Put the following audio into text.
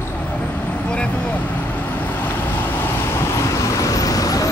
बोरे तू।